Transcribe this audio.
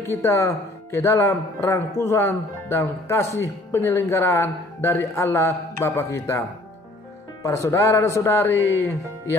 Kita ke dalam rangkulan dan kasih penyelenggaraan dari Allah Bapa kita. Para saudara dan saudari.